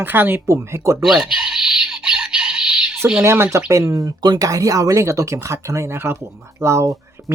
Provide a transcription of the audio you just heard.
ข้างๆมีปุ่มให้กดด้วย ซึ่งอันเนี้ยมันจะเป็นกลไกที่เอาไว้เล่นกับตัวเข็มขัดเขาหน่อยนะครับผมเรา